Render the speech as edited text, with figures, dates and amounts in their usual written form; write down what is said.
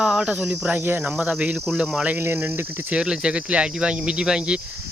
ஆள்கிட்ட சொல்லி போகிறாங்க. நம்ம தான் வெயிலுக்குள்ளே மழையிலே நின்றுக்கிட்டு சேரில் ஜெகத்துலேயே அடி வாங்கி மிதி வாங்கி.